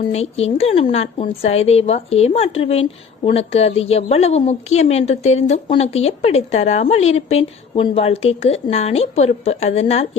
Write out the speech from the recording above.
உன்னை எங்கனம் நான் உன் சாய்தேவா ஏமாற்றுவேன்? உனக்கு அது எவ்வளவு முக்கியம் என்று தெரிந்தும் உனக்கு எப்படி தராமல் இருப்பேன்? உன் வாழ்க்கைக்கு நானே பொறுப்பு. அதனால்.